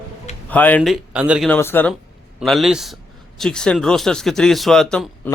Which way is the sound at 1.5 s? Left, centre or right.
Centre.